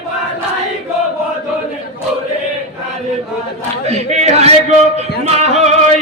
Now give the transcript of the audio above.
হায় গো মা।